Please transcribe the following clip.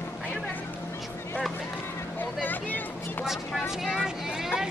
Are you ready? Perfect. Hold it here. Watch my hand and.